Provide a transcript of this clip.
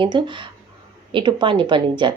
কিন্তু একটু পানি পানি জাতীয়।